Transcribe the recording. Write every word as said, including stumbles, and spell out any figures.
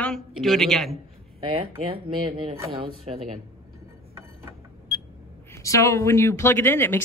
Do it again. Oh, yeah, yeah, made it, made it. Hang on, let's try that again. So when you plug it in, it makes